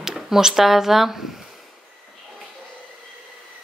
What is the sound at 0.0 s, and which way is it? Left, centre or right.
Speech, centre.